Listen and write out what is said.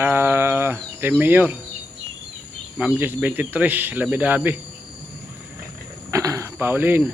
Team Mayor, Ma'am Jess 23, Labi-Dabi. Pauline.